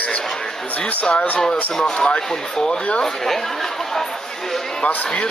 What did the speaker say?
Du siehst also, es sind noch drei Kunden vor dir. Okay. Was wir